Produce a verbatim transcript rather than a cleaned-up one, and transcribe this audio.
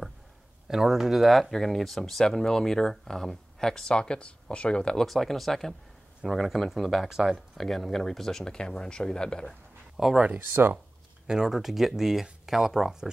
In order to do that, you're gonna need some seven millimeter um, hex sockets. I'll show you what that looks like in a second. And we're gonna come in from the back side. Again, I'm gonna reposition the camera and show you that better. Alrighty, so in order to get the caliper off, there's